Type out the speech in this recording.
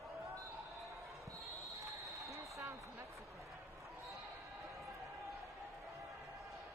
He sounds Mexican.